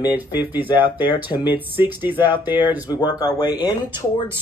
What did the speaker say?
Mid 50s out there to mid 60s out there as we work our way in towards